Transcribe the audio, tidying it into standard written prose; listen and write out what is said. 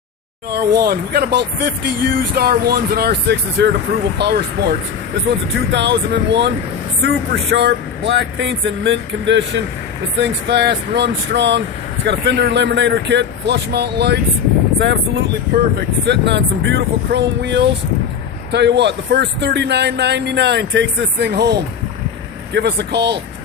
R1. We got about 50 used R1s and R6s here at Approval Powersports. This one's a 2001, super sharp, black paint's in mint condition. This thing's fast, runs strong. It's got a fender eliminator kit, flush mount lights. It's absolutely perfect. Sitting on some beautiful chrome wheels. Tell you what, the first $39.99 takes this thing home. Give us a call.